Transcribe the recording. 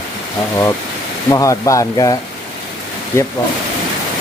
เอาออกมาฮอดบ้านก็เก็บออก